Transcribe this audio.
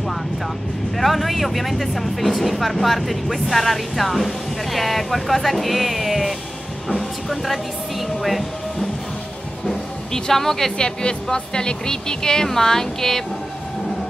Però noi ovviamente siamo felici di far parte di questa rarità, perché è qualcosa che ci contraddistingue. Diciamo che si è più esposti alle critiche, ma anche